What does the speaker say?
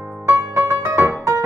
(no speech)